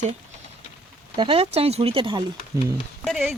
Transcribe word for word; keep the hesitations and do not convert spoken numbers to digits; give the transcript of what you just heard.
দেখা যাচ্ছে, আমি ঝুড়িতে ঢালি। হুম। এই।